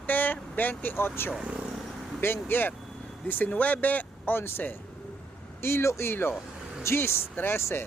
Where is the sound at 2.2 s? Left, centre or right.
Left.